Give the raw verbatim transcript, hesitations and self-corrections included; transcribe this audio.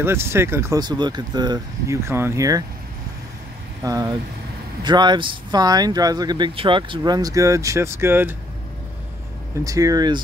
Let's take a closer look at the Yukon here. Uh, drives fine, drives like a big truck, runs good, shifts good. Interior is